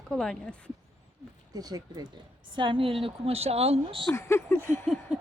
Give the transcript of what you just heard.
Kolay gelsin. Teşekkür ederim. Sermin eline kumaşı almış.